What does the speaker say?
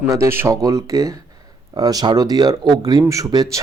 আপনাদের সকলকে শারদীয়ার অগ্রিম শুভেচ্ছা।